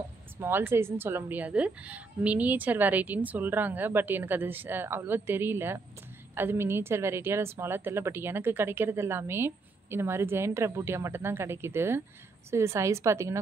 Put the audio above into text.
Small சைஸ்ன்னு சொல்ல முடியாது, miniature வெரைட்டின்னு சொல்கிறாங்க. பட் எனக்கு அது அவ்வளோவா தெரியல, அது மினியேச்சர் வெரைட்டியாக இல்லை ஸ்மாலாக தெரியல. பட் எனக்கு கிடைக்கிறது எல்லாமே இந்த மாதிரி ஜெயண்ட் ரெபூட்டியா மட்டும்தான் கிடைக்கிது. ஸோ இது சைஸ் பார்த்திங்கன்னா.